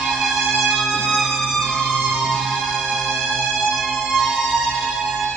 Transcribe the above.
(no speech)